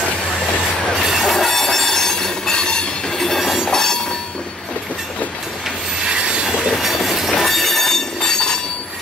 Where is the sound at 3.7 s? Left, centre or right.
Centre.